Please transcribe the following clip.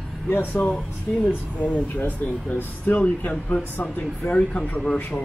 Yeah, so Steam is very interesting because still you can put something very controversial.